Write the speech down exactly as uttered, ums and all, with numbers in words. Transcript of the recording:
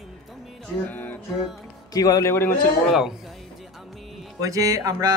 কি কথা রেকর্ডিং হচ্ছে বলে দাও। ওই যে আমরা।